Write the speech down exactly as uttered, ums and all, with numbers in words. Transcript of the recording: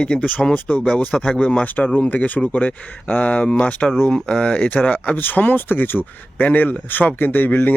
কিন্তু সমস্ত ব্যবস্থা থাকবে, মাস্টার রুম থেকে শুরু করে মাস্টার রুম, এছাড়া সমস্ত কিছু প্যানেল সব কিন্তু এই বিল্ডিং।